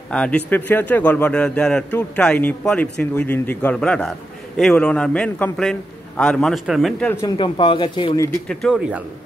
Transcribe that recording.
Dyspepsia হচ্ছে, gallbladder, there are two tiny polyps within the gall bladder. এই হলো ওনার main complain. আর মানুষটার mental symptom পাওয়া গেছে, উনি ডিক্টেটোরিয়াল।